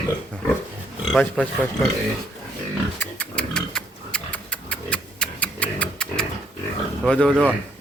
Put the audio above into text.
Пась, пась, пась, пась. Давай, давай, давай.